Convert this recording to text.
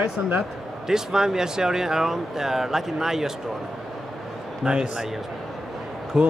Price on that? This one we are selling around 99 US dollar. Nice. 99 US dollar. Cool.